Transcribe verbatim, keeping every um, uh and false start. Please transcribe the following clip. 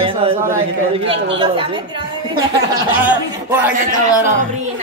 Oye, cabrón.